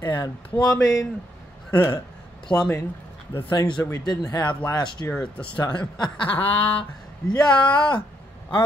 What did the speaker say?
And plumbing. Plumbing, the things that we didn't have last year at this time. Yeah. Our